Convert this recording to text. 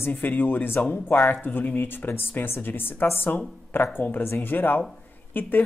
Inferiores a 1/4 do limite para dispensa de licitação, para compras em geral. E